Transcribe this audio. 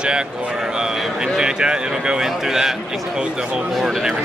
Jack or anything like that, it'll go in through that and coat the whole board and everything.